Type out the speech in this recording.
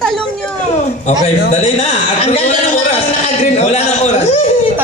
Talong nyo. Okay, dali na. At wala Ang ganda ng nang oras. Naka-green. Wala nang oras.